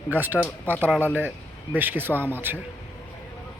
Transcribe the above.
গাছটার পাতার আড়ালে বেশ কিছু আম আছে।